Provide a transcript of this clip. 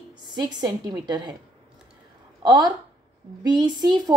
6 centimetre है और BC 4।